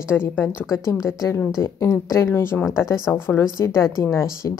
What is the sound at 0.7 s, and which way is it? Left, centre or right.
A woman's voice, left.